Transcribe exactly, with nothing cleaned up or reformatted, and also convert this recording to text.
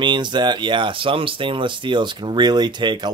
Means that, yeah, some stainless steels can really take a